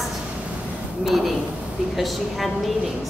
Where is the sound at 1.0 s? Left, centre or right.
Centre.